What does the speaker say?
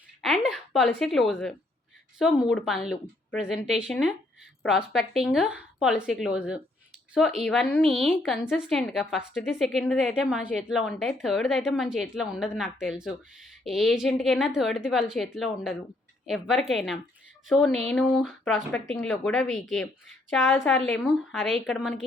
And policy close. So 3 పనులు: presentation, prospecting, policy close. So ఇవన్నీ కన్సిస్టెంట్గా ఫస్ట్ది, సెకండ్ది అయితే మన చేతిలో ఉంటాయి. థర్డ్ది అయితే మన చేతిలో ఉండదు, నాకు తెలుసు. ఏ ఏజెంట్కైనా థర్డ్ది వాళ్ళ చేతిలో ఉండదు, ఎవరికైనా. సో నేను ప్రాస్పెక్టింగ్లో కూడా వీకే. చాలాసార్లు ఏమో అరే ఇక్కడ మనకి.